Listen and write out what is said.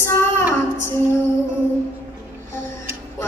Talk to.